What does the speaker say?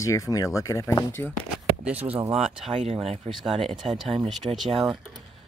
Easier for me to look at if I need to. This was a lot tighter when I first got it. It's had time to stretch out.